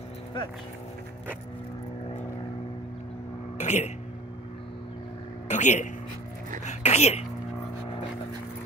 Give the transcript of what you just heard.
Fetch. Go get it. Go get it. Go get it.